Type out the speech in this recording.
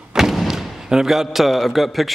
And I've got pictures.